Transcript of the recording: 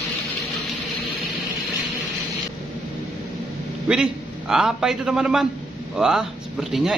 Widih, apa itu teman-teman? Wah, sepertinya